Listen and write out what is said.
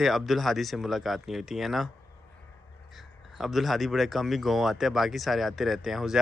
अब्दुल हादी से मुलाकात नहीं होती है ना। अब्दुल हादी बड़े कम ही गाँव आते हैं, बाकी सारे आते रहते हैं।